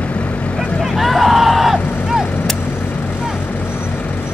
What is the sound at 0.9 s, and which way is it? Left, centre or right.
Artillery fire, centre.